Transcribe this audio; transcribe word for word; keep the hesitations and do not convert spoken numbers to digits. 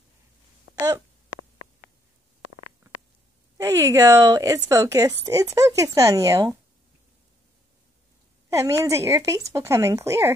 Oh, there you go. It's focused. It's focused on you. That means that your face will come in clear.